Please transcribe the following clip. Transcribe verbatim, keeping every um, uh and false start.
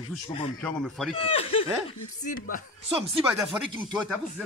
Uzushi kwamba mke wangu amefariki. Eh? Msiba. Sio msiba, hajafariki mtu yote. Hapo.